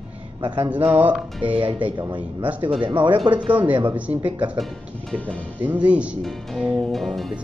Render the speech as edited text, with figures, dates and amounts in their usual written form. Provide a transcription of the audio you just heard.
まあ、感じのを、やりたいと思います。ということで、まあ、俺はこれ使うんで、まあ、別にペッカ使って聞いてくれても全然いいし、別